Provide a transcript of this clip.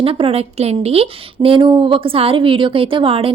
ప్రోడక్ట్లండి. నేను ఒకసారి వీడియోకి అయితే వాడాను.